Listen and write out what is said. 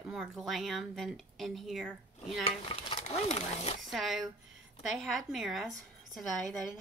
More glam than in here, you know. Well, anyway, so they had mirrors today. They didn't.